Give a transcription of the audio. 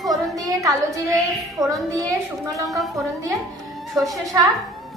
ফোড়ন দিয়ে, কালো জিরে ফোড়ন দিয়ে, শুকনো লঙ্কা ফোড়ন দিয়ে সর্ষে শাক।